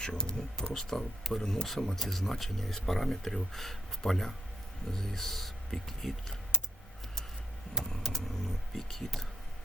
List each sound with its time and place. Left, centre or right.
0.0 s speech: centre
1.2 s speech: centre
7.9 s vehicle: centre